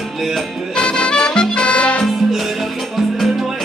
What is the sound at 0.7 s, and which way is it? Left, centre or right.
Music, left.